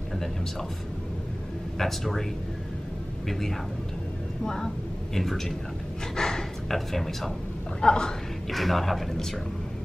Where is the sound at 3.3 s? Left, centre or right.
Centre.